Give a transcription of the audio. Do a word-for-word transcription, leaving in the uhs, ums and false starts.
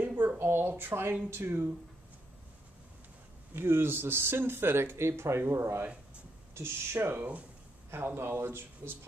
They were all trying to use the synthetic a priori to show how knowledge was possible.